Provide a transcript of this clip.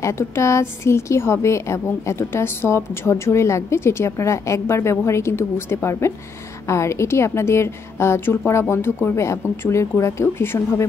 এতটা সিল্কি হবে এবং এতটা সফট ঝরঝরে লাগবে যেটি আপনারা একবার ব্যবহারে কিন্তু বুঝতে পারবেন। আর এটি আপনাদের চুল পড়া বন্ধ করবে এবং চুলের গোড়াকেও ভীষণভাবে